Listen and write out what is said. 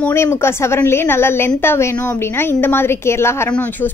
3.75 சவரன்லேயே நல்லா லென்த்தாக வேணும் அப்படின்னா இந்த மாதிரி கேரளா ஹாரம் நம்ம சூஸ்.